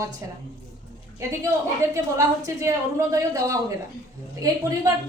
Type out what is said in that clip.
হচ্ছে না। এদিকে ওদেরকে বলা হচ্ছে যে অরুণোদয়ও দেওয়া হবে না। এই পরিবার।